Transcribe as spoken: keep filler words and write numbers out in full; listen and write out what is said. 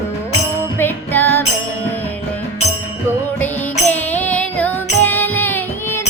ಬಿಟ್ಟ ಮೇಲೆ ಗೂಡಿಗೇನು ಬೆಲೆ.